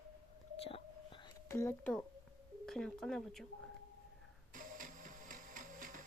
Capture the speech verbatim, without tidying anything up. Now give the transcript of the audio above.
자, 블랙도 그냥 꺼내보죠.